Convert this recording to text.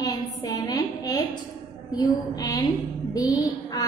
N 7 HUNDRED.